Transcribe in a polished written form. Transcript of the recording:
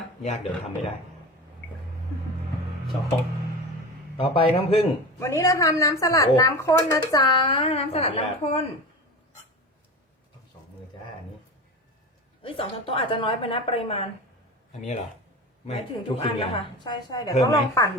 ยากเดี๋ยวทำไม่ได้สองต่อไปน้ำผึ้ง วันนี้เราทำน้ำสลัด โอ้ น้ำข้นนะจ๊ะ น้ำสลัดน้ำข้น ต้องสองมือจ้าอันนี้ เอ้ย2 ช้อนโต๊ะอาจจะน้อยไปนะปริมาณ อันนี้เหรอ หมายถึงทุกอันนะคะ ใช่ใช่เดี๋ยวต้องลองปั่น